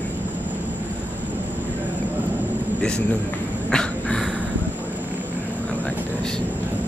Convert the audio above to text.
This new. I like that shit.